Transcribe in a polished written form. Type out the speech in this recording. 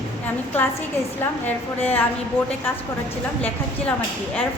আমি ক্লাসে গেছিলাম, এরপরে আমি বোর্ডে কাজ করাচ্ছিলাম, লেখাচ্ছিলাম আর কি। এর।